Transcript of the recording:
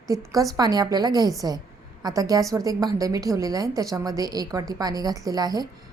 तितकंच पाणी आपल्याला घ्यायचं आहे. आता गॅसवरती एक भांडं मी ठेवलेलं आहे, त्याच्यामध्ये एक वाटी पाणी घातलेलं आहे.